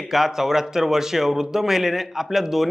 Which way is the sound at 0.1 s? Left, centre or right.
Centre.